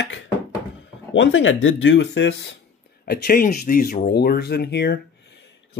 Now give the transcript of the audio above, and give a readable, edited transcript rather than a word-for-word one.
One thing I did do with this, I changed these rollers in here.